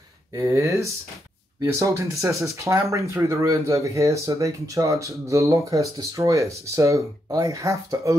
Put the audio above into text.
Is the Assault Intercessors clambering through the ruins over here so they can charge the Lokhust Destroyers. So I have to